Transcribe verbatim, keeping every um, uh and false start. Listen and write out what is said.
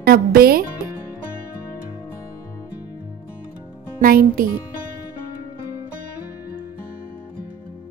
नब्बे, ninety.